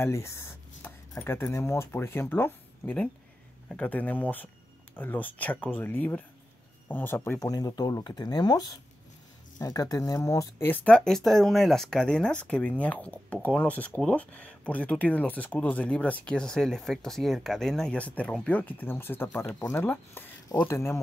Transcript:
Acá tenemos, por ejemplo, miren, acá tenemos los chacos de Libra. Vamos a ir poniendo todo lo que tenemos. Acá tenemos esta era una de las cadenas que venía con los escudos. Por si tú tienes los escudos de Libra, si quieres hacer el efecto así de cadena y ya se te rompió. Aquí tenemos esta para reponerla. O tenemos